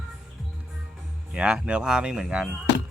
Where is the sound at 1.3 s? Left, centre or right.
Centre.